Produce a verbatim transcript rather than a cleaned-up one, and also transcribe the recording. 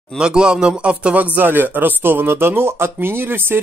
На главном автовокзале Ростова-на-Дону отменили все.